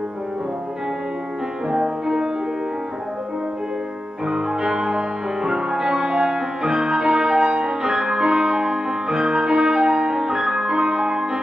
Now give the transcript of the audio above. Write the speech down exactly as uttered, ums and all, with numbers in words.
(no speech)